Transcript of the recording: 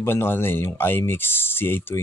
Iba no ano eh, yung iMix CA20.